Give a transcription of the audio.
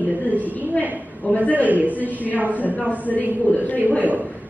的日期，因为我们这个也是需要呈到司令部的，所以会有。